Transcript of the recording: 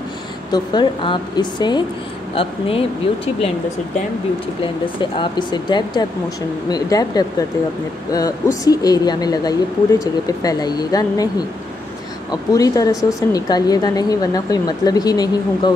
तो फिर आप इसे अपने ब्यूटी ब्लेंडर से, dam beauty blender से आप इसे dab dab motion में डैब डैब करते हुए अपने उसी एरिया में लगाइए, पूरे जगह पे फैलाइएगा नहीं और पूरी तरह से उसे निकालिएगा नहीं, वरना कोई मतलब ही नहीं होगा।